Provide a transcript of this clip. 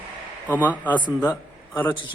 Ama aslında araç için.